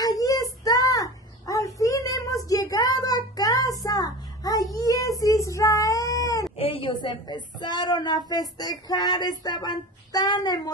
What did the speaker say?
Allí está. Al fin hemos llegado a casa. Allí es Israel. Ellos empezaron a festejar, estaban tan emocionados.